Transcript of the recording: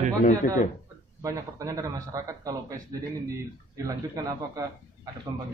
Ada banyak pertanyaan dari masyarakat kalau PSDD ini dilanjutkan apakah ada pembagian?